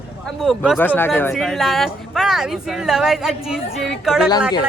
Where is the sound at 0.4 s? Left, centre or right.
Centre.